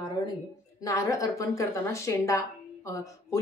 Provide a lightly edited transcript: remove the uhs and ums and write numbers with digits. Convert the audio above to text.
नारळ नाही, नारळ अर्पण करताना शेंडा.